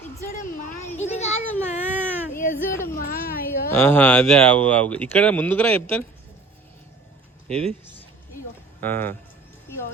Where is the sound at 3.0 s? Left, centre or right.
Left.